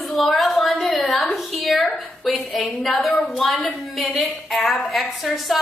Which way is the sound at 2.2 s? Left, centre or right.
Centre.